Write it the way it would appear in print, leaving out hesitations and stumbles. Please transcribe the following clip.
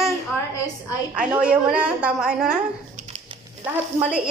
R-S-I-P. Ano yun mo na? Tama, ano na? Lahat mali.